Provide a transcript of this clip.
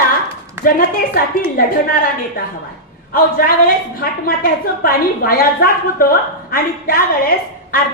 जनतेसाठी लढणारा नेता हवा. अहो, ज्या वेळेस घाटमाथ्याचं पाणी वाया जात होतं आणि त्यावेळेस.